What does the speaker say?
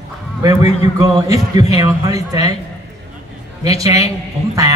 Where will you go if you have holiday? Nha Trang, Vũng Tàu.